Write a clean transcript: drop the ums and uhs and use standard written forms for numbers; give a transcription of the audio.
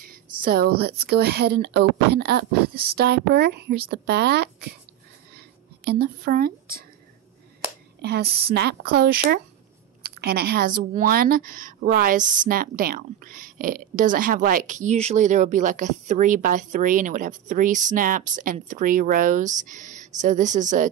So let's go ahead and open up this diaper. Here's the back and the front. It has snap closure, and it has one rise snap down. It doesn't have like, usually there would be like a 3 by 3 and it would have 3 snaps and 3 rows. So this is a